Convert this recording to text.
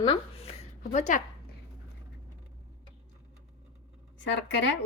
അപ്പോൾ ശർക്കര.